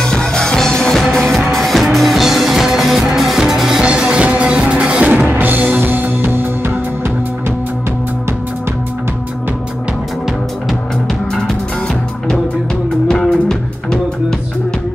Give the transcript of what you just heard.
Love you on the moon, love this room.